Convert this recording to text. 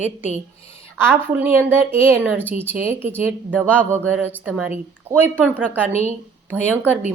તે આ ફૂલની અંદર એ એનર્જી છે કે જે દવા વગર જ તમારી કોઈ પણ પ્રકારની ભયંકર.